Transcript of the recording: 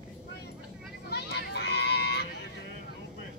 You're good. Open.